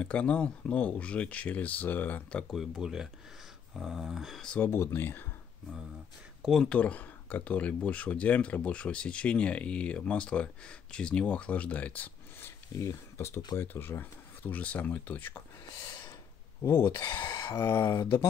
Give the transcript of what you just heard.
Канал, но уже через такой более свободный контур, который большего диаметра, большего сечения, и масло через него охлаждается и поступает уже в ту же самую точку. Вот.